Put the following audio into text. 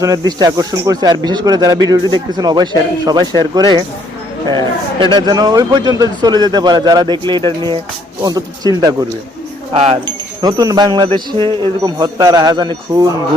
দৃষ্টি আকর্ষণ করছি। আর বিশেষ করে যারা ভিডিওটি দেখতেছেন সবাই শেয়ার করে এটা যেন ওই পর্যন্ত চলে যেতে পারে, যারা দেখলে এটা নিয়ে অন্তত চিন্তা করবে। আর নতুন বাংলাদেশে এরকম হত্যা, রাহাজানি, খুন,